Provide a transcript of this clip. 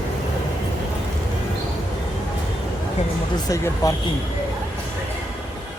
এখানে motorcycle parking.